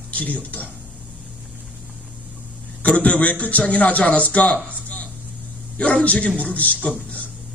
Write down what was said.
길이 없다. 그런데 왜 끝장이 나지 않았을까? 여러분 제게 물으실 겁니다.